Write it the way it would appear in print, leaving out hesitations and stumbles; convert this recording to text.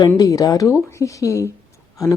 రండి రారు హిహి.